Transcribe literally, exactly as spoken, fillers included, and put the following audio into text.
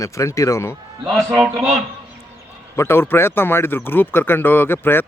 Front ಇರೋನು. Last round, come on. But ಅವ್ರು ಪ್ರಯತ್ನ ಮಾಡಿದ್ರು, ಗ್ರೂಪ್ ಕರ್ಕೊಂಡು ಹೋಗೋಕೆ ಪ್ರಯತ್ನ.